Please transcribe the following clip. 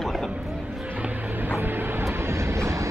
With them.